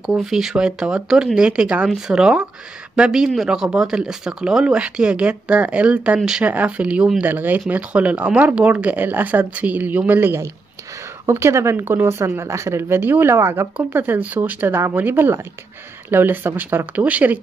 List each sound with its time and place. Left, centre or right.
0.2 s speech: centre
6.4 s speech: right
7.2 s speech: right
11.2 s speech: right